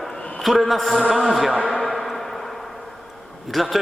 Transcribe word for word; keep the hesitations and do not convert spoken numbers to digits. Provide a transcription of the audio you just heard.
Które nas zbawia. I dlatego